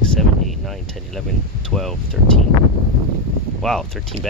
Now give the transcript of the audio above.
7, 8, 9, 10, 11, 12, 13. Wow, 13 bags.